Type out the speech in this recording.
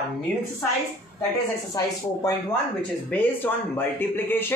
New exercise, that is exercise 4.1, which is based on multiplication.